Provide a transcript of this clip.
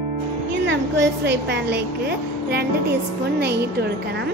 ഇനി നമുക്ക് ഒരു ഫ്രൈ പാനിലേക്ക് 2 ടീസ്പൂൺ നെയ്യ് ഇട്ട് കൊടുക്കണം.